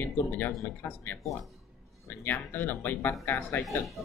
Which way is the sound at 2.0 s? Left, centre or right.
Left.